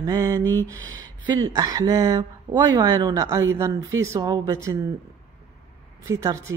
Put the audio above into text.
الأماني في الأحلام، ويعانون أيضا في صعوبة في ترتيب.